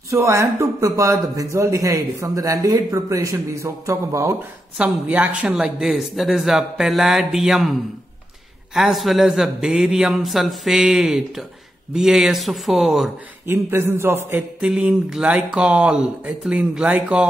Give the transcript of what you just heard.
So I have to prepare the benzaldehyde. From the aldehyde preparation, we talk about some reaction like this. That is a palladium as well as a barium sulfate, BaSO4, in presence of ethylene glycol.